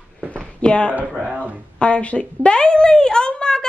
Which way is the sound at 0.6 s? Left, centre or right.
Left.